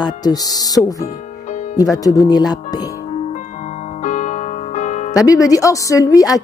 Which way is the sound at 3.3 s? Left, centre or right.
Left.